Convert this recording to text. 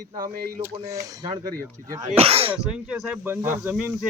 રીતના અમે એ લોકોને જાણ કરી શકીએ. એટલી અસંખ્ય સાહેબ બંજર જમીન છે.